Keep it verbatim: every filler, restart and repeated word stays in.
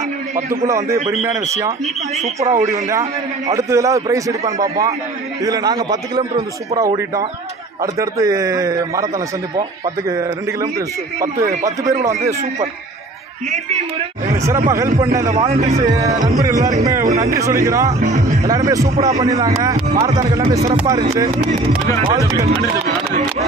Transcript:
பத்துக்குள்ளே வந்து பெருமையான விஷயம். சூப்பராக ஓடி வந்தேன். அடுத்ததுல ப்ரைஸ் அடிப்பான்னு பார்ப்போம். இதில் நாங்கள் பத்து கிலோமீட்டர் வந்து சூப்பராக ஓடிட்டோம். அடுத்தடுத்து மாரத்தானை சந்திப்போம். பத்துக்கு ரெண்டு கிலோமீட்டர் பத்து பத்து பேருக்குள்ள வந்து சூப்பர். எங்களுக்கு சிறப்பாக ஹெல்ப் பண்ண இந்த வாலண்டியர்ஸ் நண்பர்கள் எல்லாருக்குமே ஒரு நன்றி சொல்லிக்கிறோம். எல்லாருமே சூப்பராக பண்ணியிருந்தாங்க. மாரத்தானுக்கு எல்லாமே சிறப்பாக இருந்துச்சு. வாழ்த்துக்கள்.